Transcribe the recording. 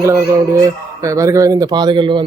அவர்களுடைய வருகை வந்து இந்த பாதைகள்.